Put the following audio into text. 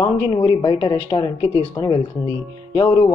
లాంగ్జిన్ ఊరి బయట రెస్టారెంట్కి తీసుకుని వెళ్తుంది. ఎవరు?